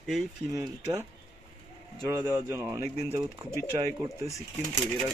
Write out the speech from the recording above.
এই ফিমেলটা জোড়া দেওয়ার জন্য অনেকদিন যাবৎ খুবই ট্রাই করতেছি, কিন্তু এরা